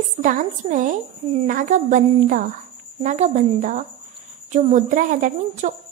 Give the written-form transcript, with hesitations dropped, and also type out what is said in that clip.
इस डांस में नागाबंदा जो मुद्रा है, that means जो